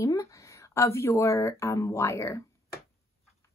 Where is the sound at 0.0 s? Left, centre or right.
Left.